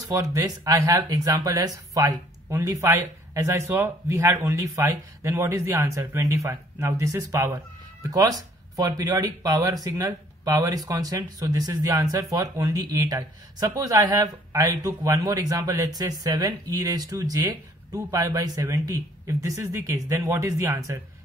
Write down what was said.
For this I have example as 5, only 5. As I saw, we had only 5. Then what is the answer? 25. Now this is power, because for periodic power signal, power is constant. So this is the answer for only 8i. Suppose I took one more example, let's say 7 e raised to j 2 pi by 70. If this is the case, then what is the answer?